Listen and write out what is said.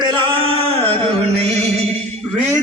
लागू नये.